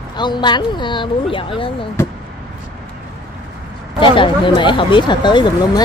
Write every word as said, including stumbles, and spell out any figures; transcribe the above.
Ông bán uh, bún giỏi lắm luôn. Chắc là người Mễ họ biết họ tới tùm lum hết.